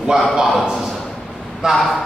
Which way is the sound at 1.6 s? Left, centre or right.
Centre.